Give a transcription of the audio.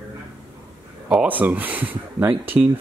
Awesome. 19.